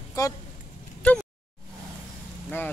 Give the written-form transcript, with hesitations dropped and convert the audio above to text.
Kocum. Nah,